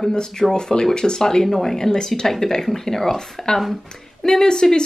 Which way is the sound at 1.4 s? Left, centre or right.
Centre.